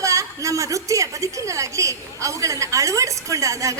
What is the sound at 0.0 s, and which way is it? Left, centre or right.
A woman's voice, right.